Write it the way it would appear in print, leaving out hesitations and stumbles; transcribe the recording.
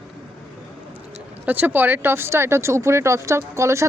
এটা হচ্ছে পরের টপসটা, এটা হচ্ছে উপরের টপসটা কলস।